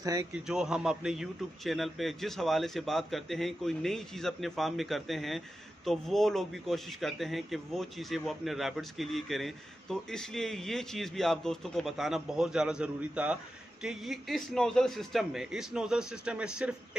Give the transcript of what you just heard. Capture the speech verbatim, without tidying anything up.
हैं कि जो हम अपने यूट्यूब चैनल पे जिस हवाले से बात करते हैं, कोई नई चीज़ अपने फार्म में करते हैं तो वो लोग भी कोशिश करते हैं कि वो चीज़ें वो अपने रैबिट्स के लिए करें। तो इसलिए ये चीज़ भी आप दोस्तों को बताना बहुत ज़्यादा ज़रूरी था कि ये इस नोज़ल सिस्टम में इस नोज़ल सिस्टम में सिर्फ।